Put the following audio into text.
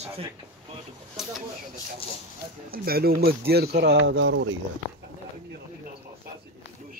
المعلومات ديالك راه ضرورية.